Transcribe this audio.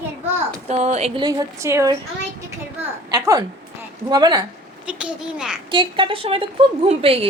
তো এগুলোই হচ্ছে ওর। এখন ঘুমাবে না? কেক কাটার সময় তো খুব ঘুম পেয়ে।